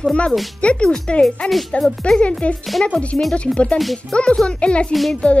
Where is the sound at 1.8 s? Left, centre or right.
Centre.